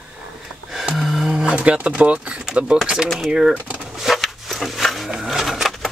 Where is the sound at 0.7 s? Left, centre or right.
Centre; by 2.4 s right.